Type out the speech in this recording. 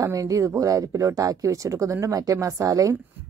വേണ്ടി ഇതുപോലെ അരിപ്പിലോട്ടാക്കി വെച്ചെടുക്കുന്നുണ്ട്. മറ്റേ മസാലയും.